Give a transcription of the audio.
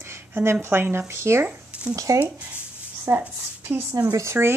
And then plain up here. Okay, so that's piece number 3.